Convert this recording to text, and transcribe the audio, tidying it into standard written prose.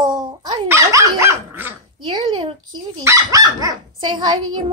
I love you. You're a little cutie. Say hi to your